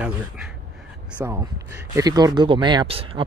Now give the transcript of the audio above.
Desert. So if you go to Google Maps, I'll